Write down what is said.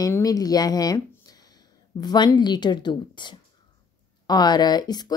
में लिया है 1 लीटर दूध और इसको।